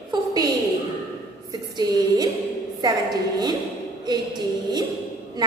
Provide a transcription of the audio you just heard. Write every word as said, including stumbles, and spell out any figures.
Fifteen, sixteen, seventeen, eighteen.